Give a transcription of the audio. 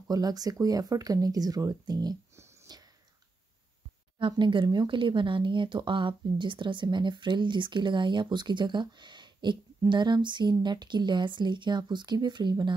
आपको अलग से कोई एफर्ट करने की ज़रूरत नहीं है। आपने गर्मियों के लिए बनानी है तो आप जिस तरह से मैंने फ्रिल जिसकी लगाई, आप उसकी जगह एक नरम सी नेट की लेस लेके आप उसकी भी फ्रिल बना।